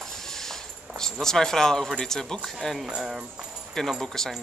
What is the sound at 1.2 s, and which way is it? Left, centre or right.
A man's voice, centre.